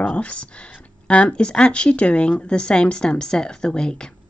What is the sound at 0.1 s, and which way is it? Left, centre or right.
A woman's voice, left.